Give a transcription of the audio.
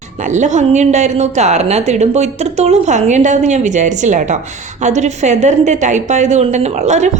നല്ല ഭംഗിയുണ്ടായിരുന്നു. കാറിനകത്ത് ഇടുമ്പോൾ ഇത്രത്തോളം ഭംഗിയുണ്ടാവുമെന്ന് ഞാൻ വിചാരിച്ചില്ല കേട്ടോ. അതൊരു ഫെദറിന്റെ ടൈപ്പ് ആയതുകൊണ്ട് തന്നെ വളരെ.